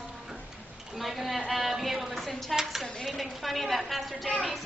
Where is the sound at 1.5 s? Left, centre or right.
Centre.